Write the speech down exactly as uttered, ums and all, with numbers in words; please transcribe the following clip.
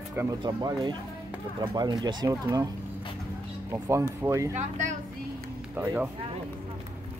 Ficar meu trabalho aí. Eu trabalho um dia sim, outro não. Conforme for aí. Tá legal?